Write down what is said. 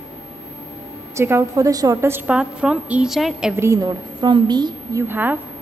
Check out for the shortest path from each and every node. From B you have